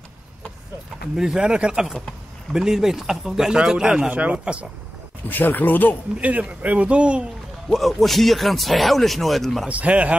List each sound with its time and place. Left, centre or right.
1.1 s speech: centre
1.4 s speech: right
4.1 s speech: right
5.3 s speech: left
6.1 s speech: right
7.7 s speech: centre
9.7 s speech: right